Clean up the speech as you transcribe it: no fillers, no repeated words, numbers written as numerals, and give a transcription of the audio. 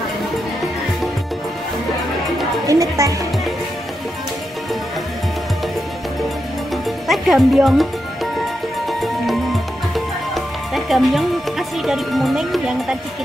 Ini teh. Teh gambyong. Teh gambyong asli dari Kemuning yang tadi.